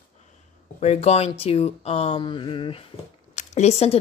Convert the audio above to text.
We're going to listen to